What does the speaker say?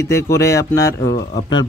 করে আপনার আপনার।